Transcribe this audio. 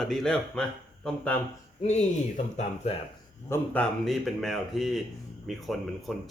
สดีแล้วมาส้มตำนี่ส้มตำแสบส้มตำนี่เป็นแมวที่มีคนเหมือนคน